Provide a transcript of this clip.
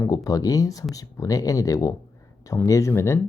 곱하기 30분의 n이 되고 정리해주면은